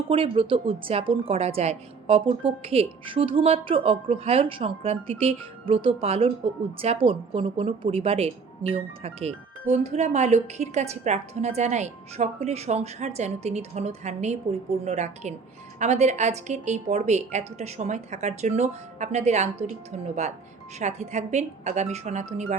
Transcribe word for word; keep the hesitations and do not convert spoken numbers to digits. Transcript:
করে ব্রত উদযাপন করা যায়। অপরপক্ষে শুধুমাত্র অগ্রহায়ণ সংক্রান্তিতে ব্রত পালন ও উদযাপন কোনো কোনো পরিবারের নিয়ম থাকে। বন্ধুরা, মা লক্ষ্মীর কাছে প্রার্থনা জানাই সকলের সংসার যেন তিনি ধনধান্যেই পরিপূর্ণ রাখেন। আমাদের আজকের এই পর্বে এতটা সময় থাকার জন্য আপনাদের আন্তরিক ধন্যবাদ। সাথে থাকবেন আগামী সনাতনী।